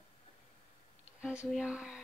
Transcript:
Because we are.